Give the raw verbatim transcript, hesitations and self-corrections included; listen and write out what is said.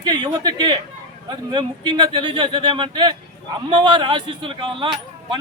యువతకి అది మేము ముఖ్యంగా తెలియజేసేది ఏమంటే, అమ్మవారి ఆశీస్సులు కావాలా.